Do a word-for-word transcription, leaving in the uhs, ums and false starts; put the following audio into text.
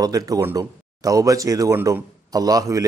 തുറന്നിട്ടുകൊണ്ടും തൗബ ചെയ്തുകൊണ്ടും അള്ളാഹുവിലെ.